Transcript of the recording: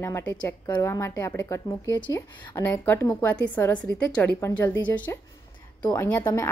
એના માટે ચેક કરવા માટે આપણે કટ મૂકીએ છીએ અને કટ મૂકવાથી સરસ રીતે ચડી પણ જલ્દી જશે. તો અહીંયા તમે